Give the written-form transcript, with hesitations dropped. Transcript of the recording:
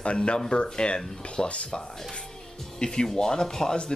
A number n plus 5. If you want to pause the